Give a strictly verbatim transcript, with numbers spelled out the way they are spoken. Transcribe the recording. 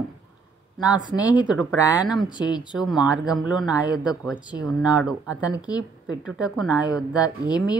నా స్నేహితుడు ప్రయాణం చేయుచు మార్గంలో నా యొద్దకు వచ్చి ఉన్నాడు. అతనికి పెట్టుటకు నా యొద్ద ఏమీ.